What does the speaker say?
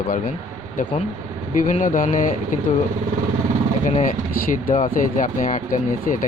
পারবেন। দেখুন বিভিন্ন ধরনের কিন্তু এখানে শীট দেওয়া আছে। এই যে আপনি একটা নিয়েছি, এটা।